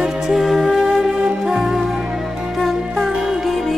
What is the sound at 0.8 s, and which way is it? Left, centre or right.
Music, centre.